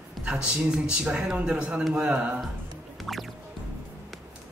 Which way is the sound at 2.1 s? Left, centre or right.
Centre.